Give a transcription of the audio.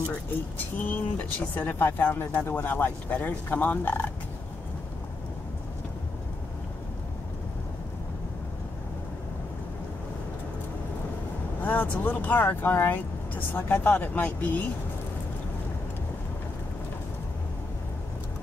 Number 18, but she said if I found another one I liked better, to come on back. Well, it's a little park, all right, just like I thought it might be.